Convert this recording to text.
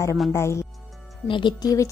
Negative.